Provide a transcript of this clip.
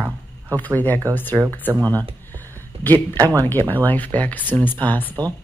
Hopefully that goes through because I want to get my life back as soon as possible.